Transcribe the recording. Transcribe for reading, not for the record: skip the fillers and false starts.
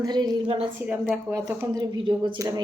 ধরে রিল বানাচ্ছিলাম, দেখো এতক্ষণ ধরে ভিডিও করছিলাম।